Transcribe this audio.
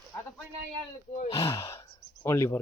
Only for.